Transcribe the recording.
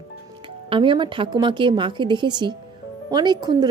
আমি আমার ঠাকুমাকে, মাকে দেখেছি অনেকক্ষণ ধরে।